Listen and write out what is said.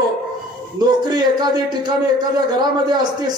नोकरी एखादी ठिकाणी एखाद्या घरामध्ये असते.